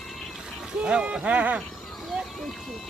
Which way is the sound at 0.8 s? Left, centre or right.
Right.